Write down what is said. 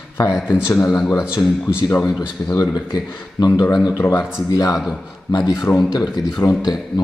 Fai attenzione all'angolazione in cui si trovano i tuoi spettatori, perché non dovranno trovarsi di lato ma di fronte, perché di fronte